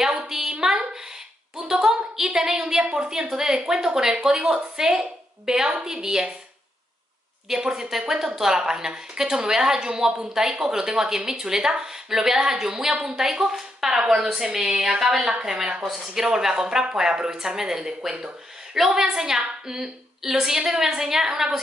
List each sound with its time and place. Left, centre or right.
0.2 s a sound: centre
2.9 s a woman's voice: centre
7.4 s a woman's voice: centre